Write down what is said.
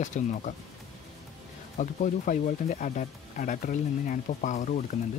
Just ഒന്ന് നോക്കാം. Okay, ഇപ്പോൾ ഒരു 5 വോൾട്ടിന്റെ അഡാപ്റ്ററിൽ നിന്ന് ഞാനിപ്പോൾ പവർ കൊടുക്കുന്നുണ്ട്.